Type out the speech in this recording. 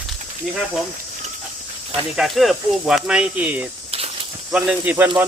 นี่ครับผม อันนี้ก็คือผู้บวชใหม่ที่ วันหนึ่งที่เพิ่นบ่